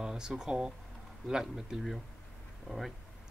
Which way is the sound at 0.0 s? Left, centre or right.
Centre.